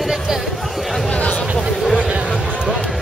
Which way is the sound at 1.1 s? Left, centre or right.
Left.